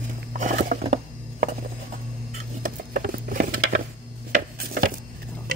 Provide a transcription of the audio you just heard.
I don't